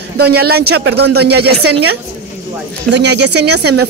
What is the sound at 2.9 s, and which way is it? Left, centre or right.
Speech, right.